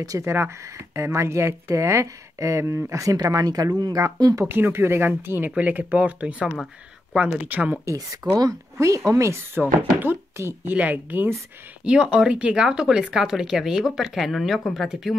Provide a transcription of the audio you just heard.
Eccetera, magliette, sempre a manica lunga, un pochino più elegantine, quelle che porto, insomma, quando diciamo esco. Qui ho messo tutti i leggings, io ho ripiegato con le scatole che avevo perché non ne ho comprate più.